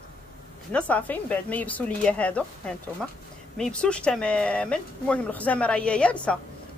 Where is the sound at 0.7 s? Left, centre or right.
Centre.